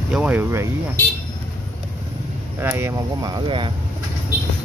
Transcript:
Dấu hiệu rỉ nha. Ở đây em không có mở ra.